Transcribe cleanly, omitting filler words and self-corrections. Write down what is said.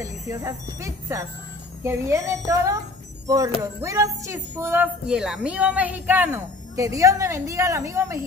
Deliciosas pizzas, que viene todo por los Güiros Chispudos y el amigo mexicano. Que Dios me bendiga al amigo mexicano.